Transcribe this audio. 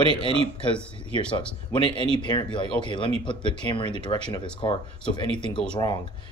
Wouldn't any, because here sucks. Wouldn't any parent be like, okay, let me put the camera in the direction of his car so if anything goes wrong,